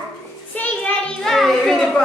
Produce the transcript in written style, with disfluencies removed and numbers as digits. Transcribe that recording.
Sei arrivato! Ehi, vieni qua.